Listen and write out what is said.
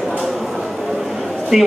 Shri.